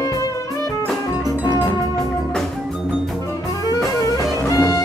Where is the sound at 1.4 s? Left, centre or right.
Left.